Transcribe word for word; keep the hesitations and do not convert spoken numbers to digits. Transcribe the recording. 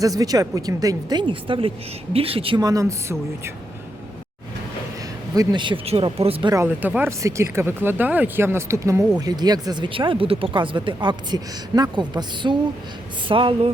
Зазвичай потім день в день їх ставлять більше, чим анонсують. Видно, що вчора порозбирали товар, все тільки викладають. Я в наступному огляді, як зазвичай, буду показувати акції на ковбасу, сало.